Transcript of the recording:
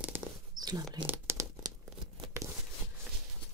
It's lovely.